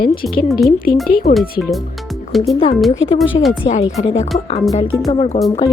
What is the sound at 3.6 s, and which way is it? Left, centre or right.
Speech, left.